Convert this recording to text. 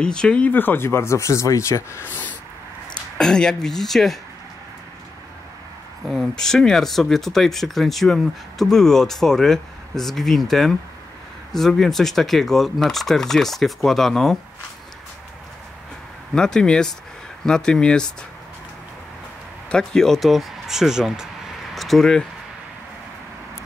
I wychodzi bardzo przyzwoicie. Jak widzicie, przymiar sobie tutaj przykręciłem, tu były otwory z gwintem. Zrobiłem coś takiego na 40 wkładaną. Na tym jest taki oto przyrząd, który